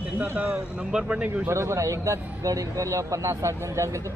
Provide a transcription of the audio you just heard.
त्यांचा आता नंबर पण नाही घेऊ शकत. बरोबर आहे. एकदाच गड गेल्यावर 50-60 जण जास्त गेले.